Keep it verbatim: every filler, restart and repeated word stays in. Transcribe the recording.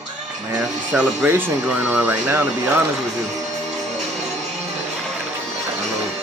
Man, it's a celebration going on right now, to be honest with you. A little.